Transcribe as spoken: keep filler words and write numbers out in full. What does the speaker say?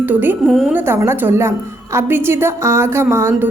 തുതി മൂന്ന് തവണ ചൊല്ലാം. അഭിജിത ആഗമാന്തു.